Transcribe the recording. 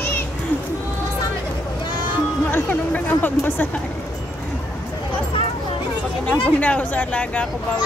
Marunong na nga magmasahe. Pakinabang na ako sa alaga ko ba.